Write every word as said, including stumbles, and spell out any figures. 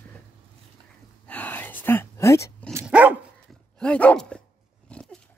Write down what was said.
Ahí está. Light. Light.